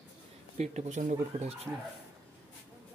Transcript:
পেটটা প্রচণ্ড কুটকুট হচ্ছিলো।